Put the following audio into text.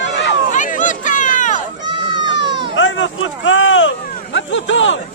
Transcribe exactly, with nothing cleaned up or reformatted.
Ajmo Putko! Ajmo Puto!